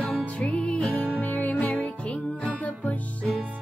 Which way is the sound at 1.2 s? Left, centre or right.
Left.